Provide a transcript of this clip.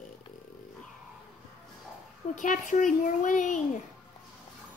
We're capturing, we're winning!